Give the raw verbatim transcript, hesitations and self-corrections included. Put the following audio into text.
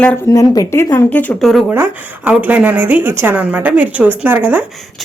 కుందన్ పెట్టి దానికి చుట్టూరు కూడా అవుట్లైన్ అనేది ఇచ్చాను అనమాట. మీరు చూస్తున్నారు కదా.